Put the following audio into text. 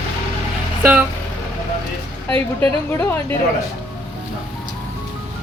So അയ്ബുട്ടനും കൂടെ വേണ്ടി വരും.